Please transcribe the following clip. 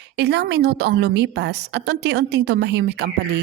Ilang minuto ang lumipas at unti-unting tumahimik ang paligid.